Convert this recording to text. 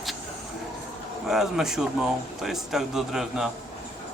Wezmę siódmą, to jest i tak do drewna.